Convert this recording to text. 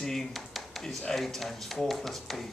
Is A times 4 plus B.